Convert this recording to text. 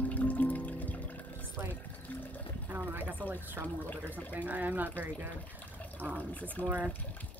Just like, I don't know, I guess I'll like strum a little bit or something. I am not very good. This is more.